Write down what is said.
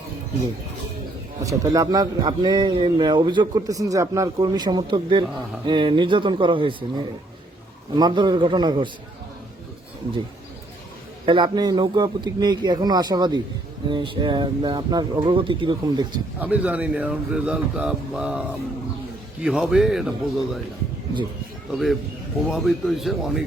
জি, আচ্ছা, তাহলে আপনি অভিযোগ করতেছেন যে আপনার কর্মী সমর্থকদের নির্যাতন করা হয়েছে, মারধরের ঘটনা ঘটছে। জি, তাহলে আপনি নৌকা প্রতীক নিয়ে কি এখনো আশাবাদী? আপনার অগ্রগতি কিরকম দেখছেন? আমি জানি না এখন রেজাল্টটা কি হবে, এটা বোঝা যায় না। জি। তবে প্রভাবিত হয়েছে অনেক।